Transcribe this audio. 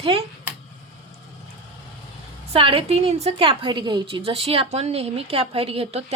इथे 3.5 inch cap height घ्यायची, जशी आपण नेहमी कॅप हाईट घेतो.